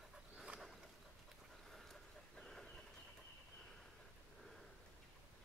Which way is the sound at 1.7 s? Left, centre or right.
Centre.